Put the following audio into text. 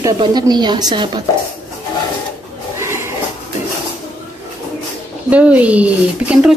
Udah banyak nih ya sahabat. Doi, bikin.